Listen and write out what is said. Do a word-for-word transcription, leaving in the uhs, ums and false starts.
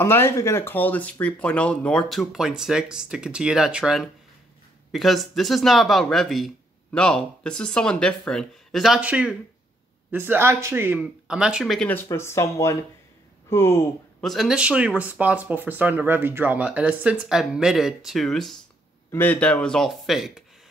I'm not even gonna call this three point oh nor two point six to continue that trend, because this is not about Revy. No, this is someone different. It's actually, this is actually, I'm actually making this for someone who was initially responsible for starting the Revy drama and has since admitted to, admitted that it was all fake.